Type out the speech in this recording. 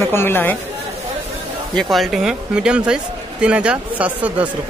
को मिला है। ये क्वालिटी है मीडियम साइज 3710 रुपये।